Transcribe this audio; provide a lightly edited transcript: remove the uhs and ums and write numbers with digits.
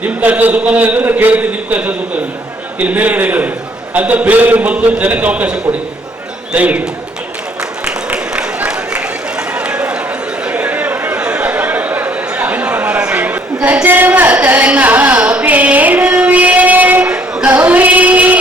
ನಿಮ್ಮ ಕಷ್ಟ ಸುಖ ಇದ್ರೆ ಕೇಳ್ತೀನಿ, ನಿಮ್ಮ ಕಷ್ಟ ಸುಖ ಇಲ್ಲಿ ಮೇಲ್ಗಡೆ ಇರೋದು ಅಂತ ಬೇರೆ ಮತ್ತು ಜನಕ್ಕೆ ಅವಕಾಶ ಕೊಡಿ ದಯವಿಟ್ಟು. ಗಜವದನ ಬೇಡುವೆ ಗೌರಿ.